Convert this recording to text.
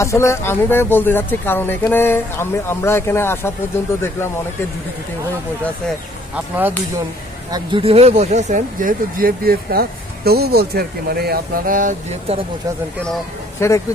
আসলে আমি ভাই বলতে যাচ্ছি, কারণ এখানে আমরা এখানে আসা পর্যন্ত দেখলাম অনেকে জুটি জুটি হয়ে বসে আছে, আপনারা দুজন এক জুটি হয়ে বসে আছেন, যেহেতু জিএফ বিএফ না তবু বলছে আর কি, মানে আপনারা জিএফ ছাড়া বসে আছেন কেন সেটা একটু।